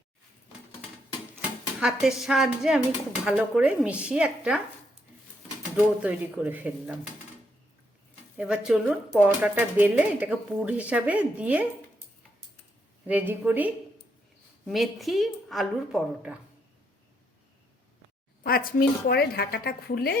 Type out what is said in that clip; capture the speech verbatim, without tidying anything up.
হাতের সাহায্যে আমি খুব ভালো করে মিশিয়ে একটা ডো তৈরি করে ফেললাম। এবার চলুন পরোটাটা বেলে এটাকে পুর হিসাবে দিয়ে রেডি করি মেথি আলুর পরোটা। পাঁচ মিনিট পরে ঢাকাটা খুলে।